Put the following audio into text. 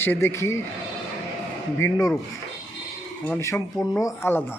সে দেখি ভিন্ন রূপ, মানে সম্পূর্ণ আলাদা।